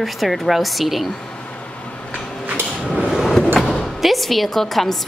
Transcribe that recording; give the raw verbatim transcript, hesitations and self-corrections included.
Third row seating. This vehicle comes